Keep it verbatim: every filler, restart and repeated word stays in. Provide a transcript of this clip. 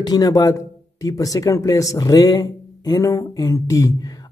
T نه بعد T په second place، ری، N and T.